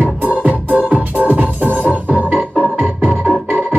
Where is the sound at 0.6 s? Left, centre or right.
Right.